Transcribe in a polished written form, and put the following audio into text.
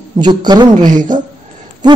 जो करण रहेगा वो